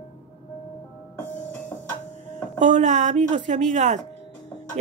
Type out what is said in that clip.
Hola amigos y amigas.